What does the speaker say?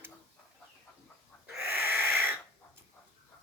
(no speech)